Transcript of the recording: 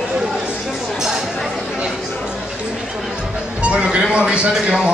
Bueno, queremos avisarles que vamos